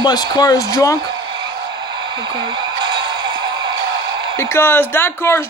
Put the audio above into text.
Somebody's car is drunk. Okay. Because that car is